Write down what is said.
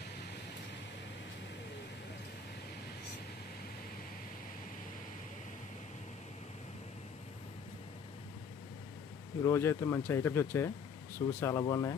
ఈరోజు అయితే మంచి ఐటమ్స్ వచ్చాయి. షూస్ చాలా బాగున్నాయి.